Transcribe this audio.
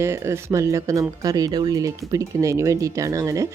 സ്മെല്ലൊക്കെ നമുക്ക് കറിയുടെ ഉള്ളിലേക്ക് പിടിക്കുന്നതിന് വേണ്ടിയിട്ടാണ് അങ്ങനെ.